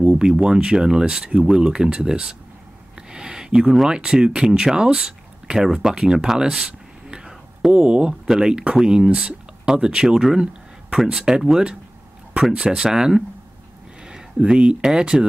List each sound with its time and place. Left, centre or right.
0.0 s speech: centre
3.0 s a sound: centre
3.9 s speech: centre